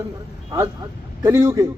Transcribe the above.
आज कलियुग आहे.